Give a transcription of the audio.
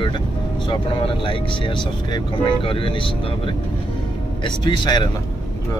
Show ଆପଣମାନେ like, share, subscribe, comment କରିବେ ନିଶ୍ଚିତ ଭାବରେ। SP siren.